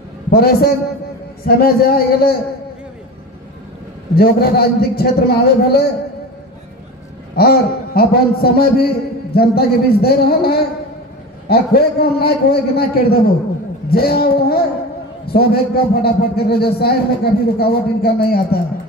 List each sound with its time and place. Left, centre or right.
0.3 s speech: left
4.1 s a man's voice: left
7.3 s a man's voice: left